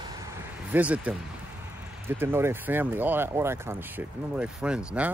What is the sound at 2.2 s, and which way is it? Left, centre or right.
Speech, centre.